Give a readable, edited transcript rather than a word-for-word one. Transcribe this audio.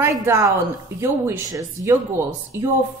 Write down your wishes, your goals, your